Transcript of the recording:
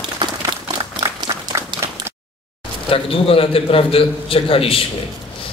Tak długo na tę prawdę czekaliśmy.